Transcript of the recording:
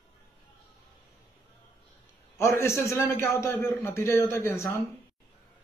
और इस सिलसिले में क्या होता है, फिर नतीजा ये होता है कि इंसान